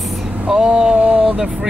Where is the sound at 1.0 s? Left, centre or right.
Right.